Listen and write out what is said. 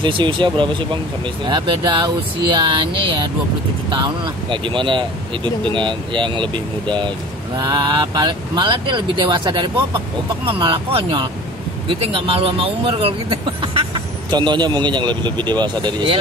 Selisih usia berapa sih, Bang, sama istri? Ya beda usianya ya 27 tahun lah. Nah, gimana hidup dengan yang lebih muda gitu? Lah, malah dia lebih dewasa dari Bopak. Bopak mah malah konyol. Kita nggak malu sama umur kalau gitu. Contohnya mungkin yang lebih dewasa dari istri. Ya.